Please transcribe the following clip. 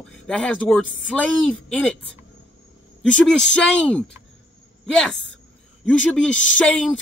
that has the word slave in it. You should be ashamed. Yes, you should be ashamed.